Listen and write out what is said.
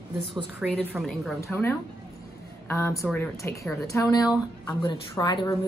This was created from an ingrown toenail. So we're gonna take care of the toenail. I'm gonna try to remove